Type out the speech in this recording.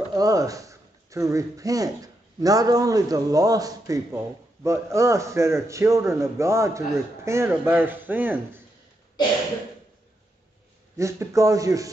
Us to repent, not only the lost people, but us that are children of God to repent of our sins. Just because you're